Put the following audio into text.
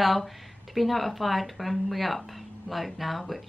Bell to be notified when we upload now, which